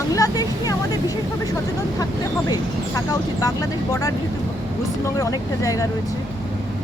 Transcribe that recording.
বাংলাদেশ নিয়ে আমাদের বিশেষভাবে সচেতন থাকতে হবে, থাকা উচিত। বাংলাদেশ বর্ডার যেহেতু পশ্চিমবঙ্গের অনেকটা জায়গা রয়েছে।